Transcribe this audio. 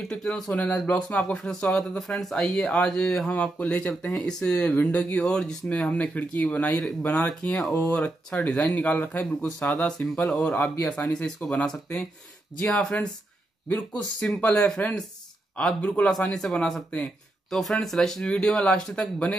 YouTube channel सोने नाथ blogs में आपको फिर से स्वागत है। तो फ्रेंड्स आइए आज हम आपको ले चलते हैं इस विंडो की ओर, जिसमें हमने खिड़की बना रखी है और अच्छा डिज़ाइन निकाल रखा है, बिल्कुल सादा सिंपल, और आप भी आसानी से इसको बना सकते हैं। जी हाँ फ्रेंड्स, बिल्कुल सिंपल है फ्रेंड्स, आप बिल्कुल आसानी से बना सकते हैं। तो फ्रेंड्स वीडियो में लास्ट तक बने।